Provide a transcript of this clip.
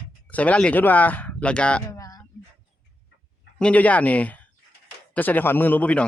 ใช้เวลาเลี้ยงจนว่า แล้วก็ เงินเยียวยานี่จะใช้ได้ฮอดมือหนูบ่พี่น้อง